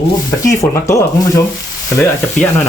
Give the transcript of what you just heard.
ตะกี้ฝนมันตกอะคุณผู้ชม ก็เลยอาจจะเปียะหน่อยเนาะ